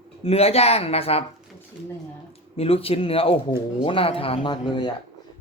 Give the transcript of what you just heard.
เนื้อย่างนะครับ ลูกชิ้นเนื้อ มีลูกชิ้นเนื้อโอ้โหน่าทานมากเลยอ่ะ